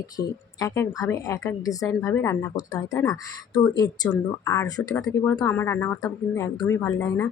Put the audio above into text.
খেয়ে এক একভাবে এক এক ডিজাইনভাবে রান্না করতে হয়, তাই না? তো এর জন্য। আর সত্যি কথা কী বলতো, আমার রান্না করতে কিন্তু একদমই ভালো লাগে না।